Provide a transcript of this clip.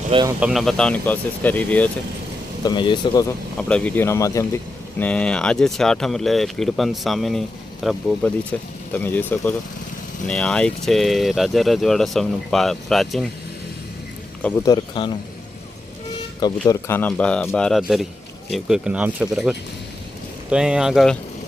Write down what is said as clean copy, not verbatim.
હવે હું તમને બતાવવાની કોશિશ કરી રહ્યો છું, તમે જોઈ શકો છો આપણા વિડીયોના માધ્યમથી. ને આજે છે આઠમ, એટલે ભીડ પણ સામેની તરફ બહુ બધી છે, તમે જોઈ શકો છો. ને આ એક છે રાજા રજવાડા સ્વામીનું પ્રાચીન કબૂતરખાનું, કબૂતરખાના બારાદરી એવું કંઈક નામ છે, બરાબર. તો અહીં આગળ.